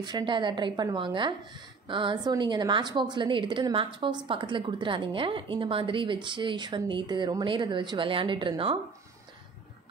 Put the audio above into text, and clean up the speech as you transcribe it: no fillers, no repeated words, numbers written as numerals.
டிஃப்ரெண்ட்டாக எதாவது ட்ரை பண்ணுவாங்க. ஸோ நீங்கள் அந்த மேட்ச் பாக்ஸ்லேருந்து எடுத்துகிட்டு அந்த மேட்ச் பாக்ஸ் பக்கத்தில் கொடுத்துறாதீங்க. இந்த மாதிரி வச்சு யஷ்வந்த் நேற்று ரொம்ப நேரம் அதை வச்சு விளையாண்டுட்டு இருந்தான்.